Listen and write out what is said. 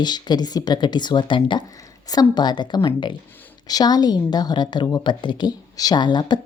ಪರಿಷ್ಕರಿಸಿ ಪ್ರಕಟಿಸುವ ತಂಡ ಸಂಪಾದಕ ಮಂಡಳಿ. ಶಾಲೆಯಿಂದ ಹೊರತರುವ ಪತ್ರಿಕೆ ಶಾಲಾ.